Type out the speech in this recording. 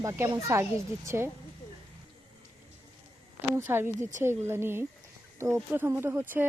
বা কেমন সার্ভিস দিচ্ছে এগুলো নিয়েই। তো প্রথমত হচ্ছে